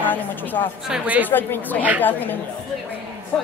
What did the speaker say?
On and which was off. Should I wave? Red, green, so I got them in.